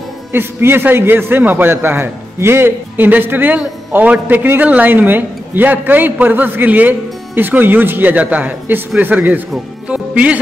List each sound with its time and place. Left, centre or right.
0.3 s a man's voice: right
9.8 s music: centre